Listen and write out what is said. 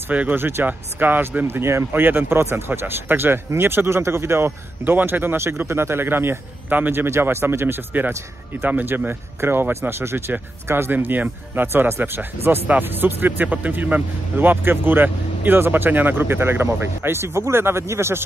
Swojego życia z każdym dniem o 1% chociaż. Także nie przedłużam tego wideo, dołączaj do naszej grupy na Telegramie, tam będziemy działać, tam będziemy się wspierać i tam będziemy kreować nasze życie z każdym dniem na coraz lepsze. Zostaw subskrypcję pod tym filmem, łapkę w górę i do zobaczenia na grupie telegramowej. A jeśli w ogóle nawet nie wiesz jeszcze,